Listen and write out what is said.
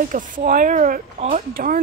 Like a flyer, darn.